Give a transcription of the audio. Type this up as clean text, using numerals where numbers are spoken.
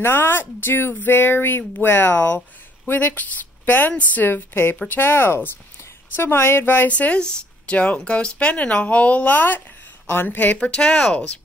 Not do very well with expensive paper towels. So my advice is don't go spending a whole lot on paper towels.